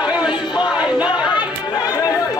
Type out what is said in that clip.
This is my night.